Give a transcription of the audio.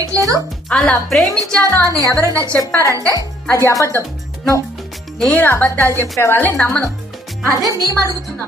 లేదు. అలా ప్రేమించాను అని ఎవరైనా చెప్పారంటే అది అబద్ధం. నో, నేను అబద్ధాలు చెప్పే వాళ్ళని నమ్మను. అదే మేము అడుగుతున్నాం.